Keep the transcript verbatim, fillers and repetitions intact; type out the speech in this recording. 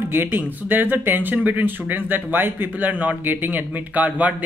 Getting. So there is a tension between students that why people are not getting admit card, what they